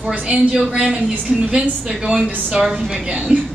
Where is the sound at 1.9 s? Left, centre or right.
Centre.